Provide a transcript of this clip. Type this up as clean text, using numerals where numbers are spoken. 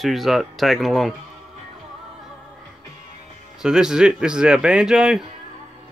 Who's tagging along. So this is it. This is our banjo.